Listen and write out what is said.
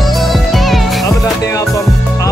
अब बताते हैं आप हम।